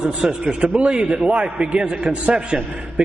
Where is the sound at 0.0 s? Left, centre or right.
Centre.